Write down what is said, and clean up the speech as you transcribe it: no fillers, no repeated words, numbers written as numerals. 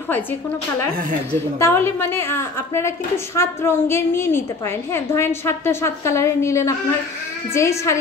হয় যে কোনো কালার। হ্যাঁ, যে কোনো। তাহলে মানে আপনারা কিন্তু 7 রঙের নিয়ে নিতে পারেন। হ্যাঁ, ধরেন 7টা 7 কালারের নিলেন, আপনার যেই শাড়ি।